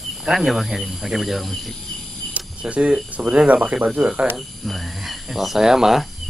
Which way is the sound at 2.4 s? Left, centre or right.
Right.